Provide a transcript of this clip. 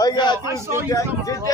All you gotta do is get that.